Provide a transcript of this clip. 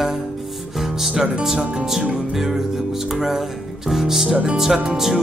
I started talking to a mirror that was cracked. Started talking to